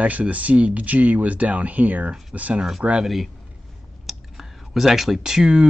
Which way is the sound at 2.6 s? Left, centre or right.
Centre.